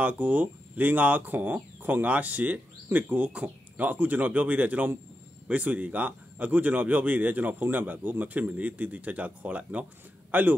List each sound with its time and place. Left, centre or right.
0.0 s speech: right